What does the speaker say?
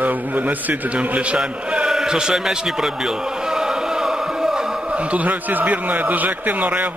Выносить этими плечами. Что ж я мяч не пробил. Тут гравці збірної дуже активно реагують.